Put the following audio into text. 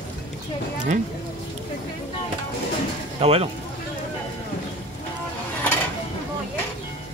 Está bueno.